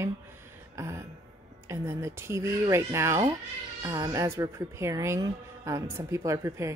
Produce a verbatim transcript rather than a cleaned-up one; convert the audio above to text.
Um, and then the T V right now, um, as we're preparing, um, some people are preparing.